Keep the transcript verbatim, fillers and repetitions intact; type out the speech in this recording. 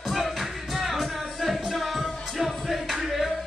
When I say time, y'all say yeah.